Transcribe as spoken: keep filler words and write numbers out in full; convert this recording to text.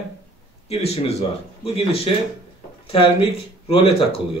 Girişimiz var. Bu girişe termik röle takılıyor.